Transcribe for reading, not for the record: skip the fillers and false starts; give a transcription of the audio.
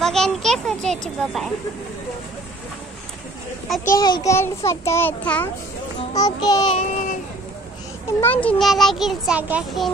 কেনেকৈ ফটো উঠিব পাৰে। অ'কে, হৈ গ'ল ফটো এটা। অ'কে, ইমান ধুনীয়া লাগিল জাগাখিনি।